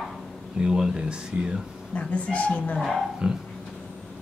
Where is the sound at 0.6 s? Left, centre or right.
Centre.